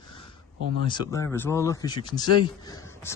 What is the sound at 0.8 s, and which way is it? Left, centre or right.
Speech, centre.